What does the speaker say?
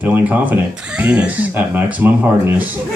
Feeling confident. Penis at maximum hardness.